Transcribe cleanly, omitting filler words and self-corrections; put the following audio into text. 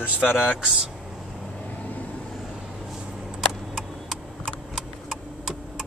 There's FedEx.